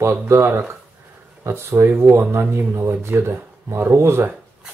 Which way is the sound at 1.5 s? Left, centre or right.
Right.